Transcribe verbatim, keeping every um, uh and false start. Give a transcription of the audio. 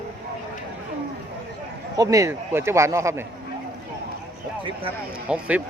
ครบนี่เปิดจังหวัดเนาะครับนี่ หกสิบครับ หกสิบ